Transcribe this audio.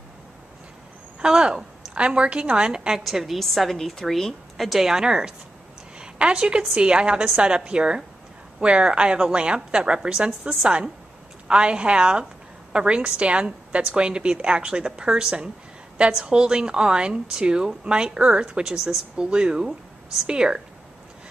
Hello, I'm working on Activity 73, A Day on Earth. As you can see, I have a setup here where I have a lamp that represents the sun. I have a ring stand that's going to be actually the person that's holding on to my Earth, which is this blue sphere.